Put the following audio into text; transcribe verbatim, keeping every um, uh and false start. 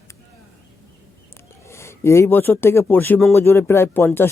এই বছর থেকে পশ্চিমবঙ্গ জুড়ে প্রায় পঞ্চাশ।